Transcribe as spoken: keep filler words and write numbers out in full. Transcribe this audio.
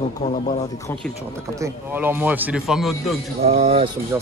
Dans le coin là-bas, là, t'es tranquille, tu vois, t'as capté. Alors, alors, mon ref, c'est les fameux hot dogs du coup. Ah, ils sont déjà.